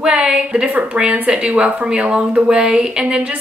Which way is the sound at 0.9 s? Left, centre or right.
Right.